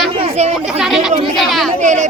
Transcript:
చూసామండి. ఫెయిల్.